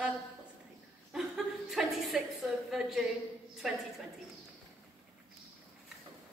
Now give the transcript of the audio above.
What's the date? 26th of June, 2020.